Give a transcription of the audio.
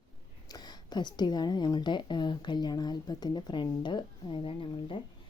First ഇതാണ് ഞങ്ങളുടെ കല്യാണ ആൽബത്തിന്റെ ഫ്രണ്ട്. ഇതാണ് ഞങ്ങളുടെ.